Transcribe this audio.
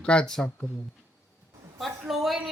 કાચ સાફ કરવાનું. પટલો હોય ને.